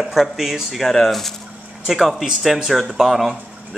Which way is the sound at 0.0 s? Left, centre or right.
Centre.